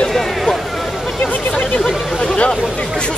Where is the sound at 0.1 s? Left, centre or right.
Centre.